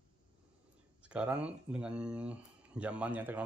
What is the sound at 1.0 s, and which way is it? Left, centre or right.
Speech, centre.